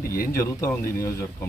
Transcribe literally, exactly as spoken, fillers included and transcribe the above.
ఏం జరుగుతూ ఉంది ఈ నియోజకవర్గం?